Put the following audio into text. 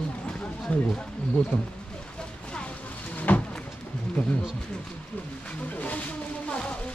最後、ボタン屋さん。